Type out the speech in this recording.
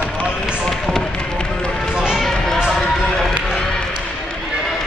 Da er det start på.